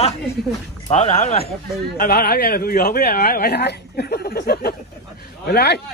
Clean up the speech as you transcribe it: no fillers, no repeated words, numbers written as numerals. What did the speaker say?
Bảo đảm rồi. Anh bảo đảm em là tôi vừa không biết là phải lái. Phải lái.